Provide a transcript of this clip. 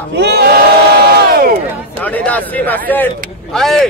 Ordem da cima, certo? Aê!